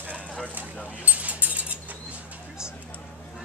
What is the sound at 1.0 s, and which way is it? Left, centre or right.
Keys jangling, right.